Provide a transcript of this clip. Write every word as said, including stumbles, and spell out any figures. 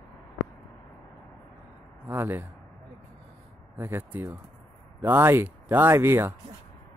Ale. È cattivo. Dai, dai, via.